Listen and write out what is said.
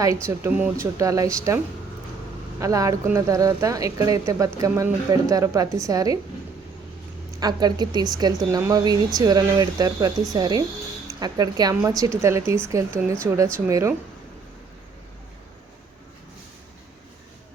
5 చుట్టూ 3 చుట్టూ అలా ఇష్టం. అలా ఆడుకున్న తర్వాత ఎక్కడైతే బతుకమ్మను పెడతారో ప్రతిసారి అక్కడికి తీసుకెళ్తున్నాం. మా వీధి చివరన పెడతారు ప్రతిసారి. అక్కడికి అమ్మ చిట్టి తల్లి తీసుకెళ్తుంది, చూడొచ్చు మీరు.